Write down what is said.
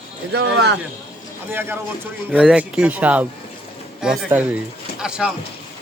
এই দেখেন, আমি 11 বছর ওই দেখ কি সাপ বস্তার। আসাম।